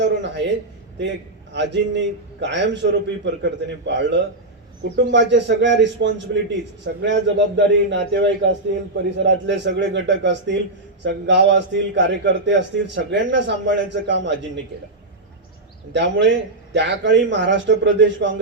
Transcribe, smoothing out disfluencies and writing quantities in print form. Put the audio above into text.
आहे ते आजींनी कायमस्वरूपी प्रकर्तेने पाळलं. कुटुंबाच्या सगळ्या रिस्पॉन्सिबिलिटीज, सगळ्या जबाबदारी, नातेवाईक असतील, परिसरातले सगळे घटक असतील, गाव असतील, कार्यकर्ते असतील, सगळ्यांना सांभाळण्याचं काम आजींनी केलं. त्यामुळे त्या काळी महाराष्ट्र प्रदेश काँग्रेस.